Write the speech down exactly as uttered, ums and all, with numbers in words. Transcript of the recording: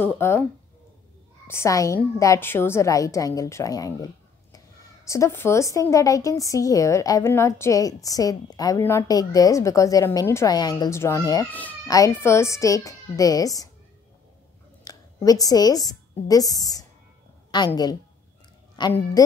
A sign that shows a right angle triangle. So the first thing that I can see here, I will not say, I will not take this because there are many triangles drawn here. I'll first take this, which says this angle, and this.